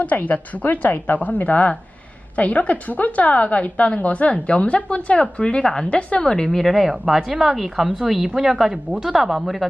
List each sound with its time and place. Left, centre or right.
0.0 s a woman's voice: left; by 5.9 s centre
5.9 s a woman's voice: left
6.3 s speech: centre